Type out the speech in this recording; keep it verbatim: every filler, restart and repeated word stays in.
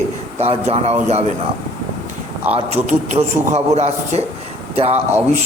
তা জানাও যাবে না। আর চতুর্থ সুখবর আসছে, তা অবিশ্বাস্য।